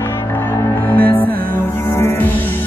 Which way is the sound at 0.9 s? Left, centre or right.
Centre.